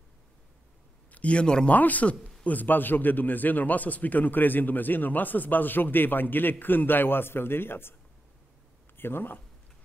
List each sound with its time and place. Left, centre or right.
1.1 s speech: left
1.7 s a man's voice: left
8.9 s speech: left